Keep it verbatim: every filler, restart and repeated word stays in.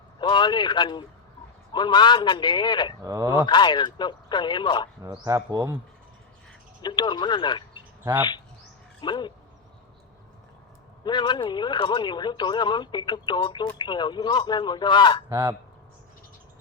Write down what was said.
พอเลขอันมันมานั่นเด้ เออ ค่ายนั่นเจ้าเจ้าเห็นบ่ เออครับผม อยู่ต้นมันนั่นน่ะ ครับ มันแม่มันหนีมันก็บ่หนีมันทุกตัวเนี่ยมันติดทุกตัวทุกแถวอยู่เนาะแม่นบ่เจ้าว่า ครับ